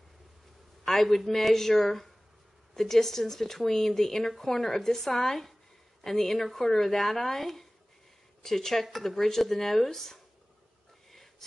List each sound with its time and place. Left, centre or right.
0.8 s speech: centre
11.1 s whispering: centre